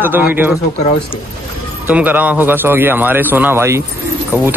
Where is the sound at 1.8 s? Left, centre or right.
Centre.